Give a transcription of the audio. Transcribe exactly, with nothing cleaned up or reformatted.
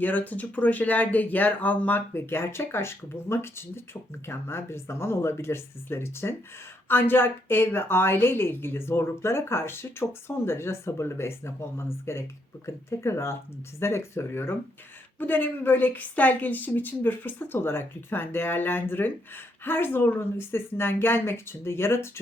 Yaratıcı projelerde yer almak ve gerçek aşkı bulmak için de çok mükemmel bir zaman olabilir sizler için. Ancak ev ve aile ile ilgili zorluklara karşı çok son derece sabırlı ve esnek olmanız gerek. Bakın tekrar altını çizerek söylüyorum. Bu dönemi böyle kişisel gelişim için bir fırsat olarak lütfen değerlendirin. Her zorluğun üstesinden gelmek için de yaratıcı